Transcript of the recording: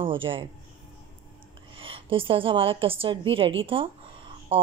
हो जाए। तो इस तरह से हमारा कस्टर्ड भी रेडी था।